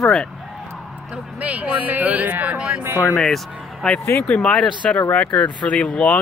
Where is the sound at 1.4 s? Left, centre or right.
Right.